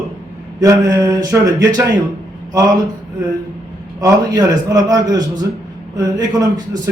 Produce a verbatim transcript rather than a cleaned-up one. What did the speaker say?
Yani şöyle, geçen yıl ağalık, e, ağalık ihalesini alan arkadaşımızın e, ekonomik